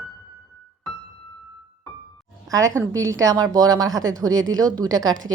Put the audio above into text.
আর এখন বিলটা আমার বর আমার হাতে ধরিয়ে দিল, দুইটা কার্ড থেকে।